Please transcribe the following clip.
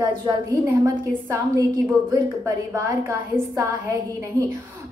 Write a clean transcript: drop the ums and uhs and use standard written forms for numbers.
जल्द ही नेहमत के सामने कि वो विर्क परिवार का हिस्सा है ही नहीं।